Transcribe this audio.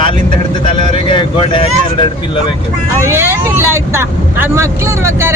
ಕಾಲಿಂದ ಹಿಡಿದು ತಲೆವರೆಗೆ ಗೋಡೆ ಹಾಕಿ ಎರಡೆರಡು ಪಿಲ್ಲ ಬೇಕು. ಏನಿಲ್ಲ ಆಯ್ತಾ, ಅದ್ ಮಕ್ಳು ಇರ್ಬೇಕಾದ್ರೆ.